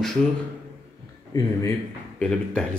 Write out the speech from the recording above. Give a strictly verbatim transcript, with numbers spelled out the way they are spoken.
Ümumi belə bir dəhliz.